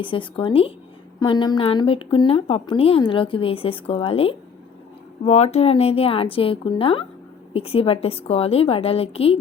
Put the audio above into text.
వేసేసుకొని మనం నానబెట్టుకున్న పప్పుని అందులోకి వేసేసుకోవాలి. వాటర్ అనేది యాడ్ చేయకుండా మిక్సీ పట్టేసుకోవాలి. వడలకి.